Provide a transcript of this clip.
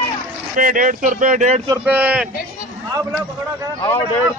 150 रुपये, 150 रुपये। आओ 150।